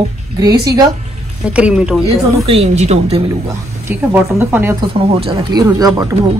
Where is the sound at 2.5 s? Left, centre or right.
Centre.